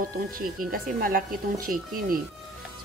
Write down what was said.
Itong chicken kasi malaki itong chicken eh.